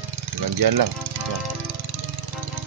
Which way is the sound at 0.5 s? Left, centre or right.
Right.